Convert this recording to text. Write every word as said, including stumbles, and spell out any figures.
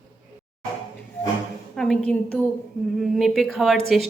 আমি কিন্তু মেপে খাওয়ার চেষ্টা।